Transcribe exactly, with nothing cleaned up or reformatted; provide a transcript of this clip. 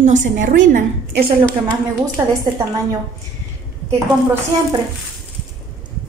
No se me arruinan. Eso es lo que más me gusta de este tamaño que compro siempre.